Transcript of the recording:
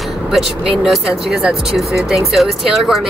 which made no sense because that's two food things. So it was Taylor Gourmet.